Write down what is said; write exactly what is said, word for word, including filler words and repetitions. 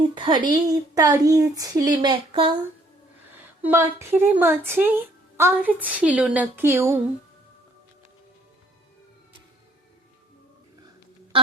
ধারে দাঁড়িয়েছিলেম একা, মাঠের মাঝে আর ছিল না কেউ।